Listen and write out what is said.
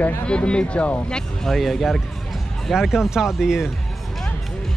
Okay, good to meet y'all. Oh yeah, gotta come talk to you.